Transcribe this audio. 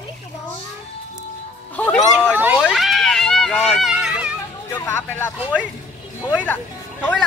Rồi thúi. Rồi trường hợp này là thúi. Thúi là.